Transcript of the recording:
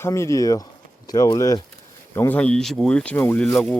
3일이에요. 제가 원래 영상 25일쯤에 올리려고.